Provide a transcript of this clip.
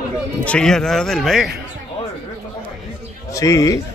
Sí, era del B. Sí.